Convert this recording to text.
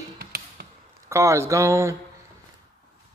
Car is gone.